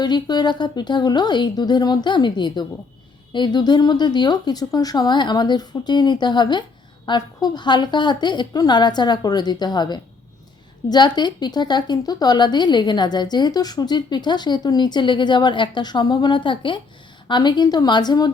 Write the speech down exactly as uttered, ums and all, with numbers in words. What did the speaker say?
তৈরি করে রাখা পিঠাগুলো এই দুধের মধ্যে আমি দিয়ে দেবো। এই দুধের মধ্যে দিয়েও কিছুক্ষণ সময় আমাদের ফুটিয়ে নিতে হবে আর খুব হালকা হাতে একটু নাড়াচাড়া করে দিতে হবে, যাতে পিঠাটা কিন্তু তলা দিয়ে লেগে না যায়। যেহেতু সুজির পিঠা, সেহেতু নিচে লেগে যাওয়ার একটা সম্ভাবনা থাকে। আমি কিন্তু মাঝে মধ্যে।